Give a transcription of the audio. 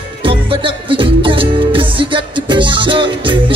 Pump it up for you can, 'cause you got to be sure.